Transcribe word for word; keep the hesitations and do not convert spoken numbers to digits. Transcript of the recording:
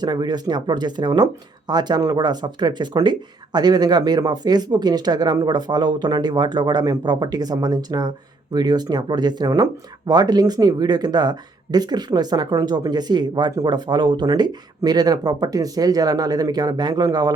వీడియోస్ని అప్లోడ్ చేస్తూనే ఉన్నాం. ఆ ఛానల్ కూడా సబ్స్క్రైబ్ చేసుకోండి. అదేవిధంగా మీరు మా ఫేస్బుక్, ఇన్స్టాగ్రామ్ను కూడా ఫాలో అవుతుండండి. వాటిలో కూడా మేము ప్రాపర్టీకి సంబంధించిన వీడియోస్ని అప్లోడ్ చేస్తూనే ఉన్నాం. వాటి లింక్స్ని వీడియో కింద డిస్క్రిప్షన్లో ఇస్తాను. అక్కడ నుంచి ఓపెన్ చేసి వాటిని కూడా ఫాలో అవుతుండండి. మీరు ఏదైనా ప్రాపర్టీని సేల్ చేయాలన్నా లేదా మీకు ఏమైనా బ్యాంక్ లోన్ కావాలన్నా.